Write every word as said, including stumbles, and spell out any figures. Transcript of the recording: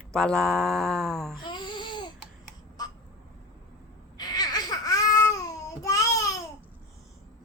ปลา